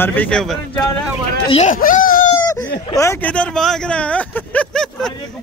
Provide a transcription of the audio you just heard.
RB के ऊपर ये ओए किधर भाग रहा है?